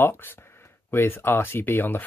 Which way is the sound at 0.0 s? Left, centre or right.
Left.